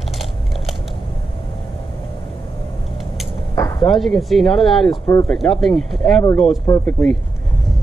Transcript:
So as you can see, none of that is perfect. Nothing ever goes perfectly.